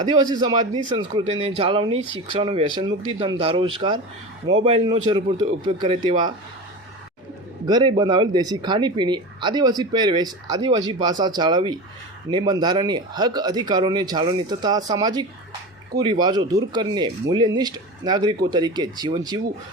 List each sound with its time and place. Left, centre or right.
0.3 s speech: centre
7.7 s speech: centre